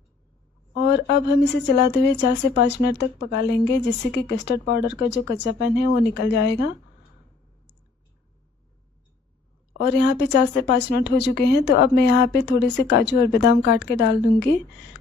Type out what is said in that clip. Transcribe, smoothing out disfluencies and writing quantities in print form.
और अब हम इसे चलाते हुए 4 से 5 मिनट तक पका लेंगे, जिससे कि कस्टर्ड पाउडर का जो कच्चापन है वो निकल जाएगा। और यहाँ पे 4 से 5 मिनट हो चुके हैं। तो अब मैं यहाँ पे थोड़े से काजू और बादाम काट के डाल दूँगी।